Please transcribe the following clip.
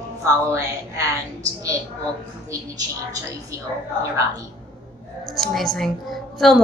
Follow it, and it will completely change how you feel in your body. It's amazing. Phil.